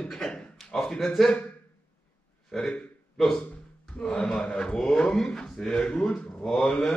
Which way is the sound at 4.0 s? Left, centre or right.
Centre.